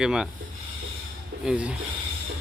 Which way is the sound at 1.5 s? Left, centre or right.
Centre.